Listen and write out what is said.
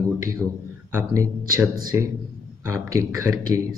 अंगूठी को अपने छत से आपके घर के।